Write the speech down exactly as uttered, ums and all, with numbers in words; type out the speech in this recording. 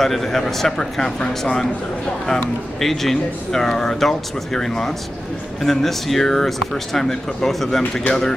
Decided to have a separate conference on um, aging or adults with hearing loss. And then this year is the first time they put both of them together.